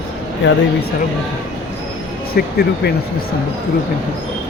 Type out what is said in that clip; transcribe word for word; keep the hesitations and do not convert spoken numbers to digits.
యాదేవి సర్వభూత శక్తి రూపేణ సంస్థ, భక్తి రూపేణ.